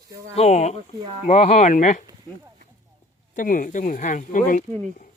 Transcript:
เฮาบ่ฮ้อนไหม จักมือ จักมือห่าง โอ้ย เบิ่ง นี่นี่